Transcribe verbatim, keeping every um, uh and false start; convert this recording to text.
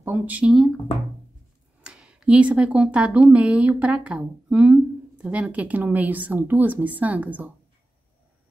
Pontinha. E aí, você vai contar do meio pra cá, ó. Um, tá vendo que aqui no meio são duas miçangas, ó?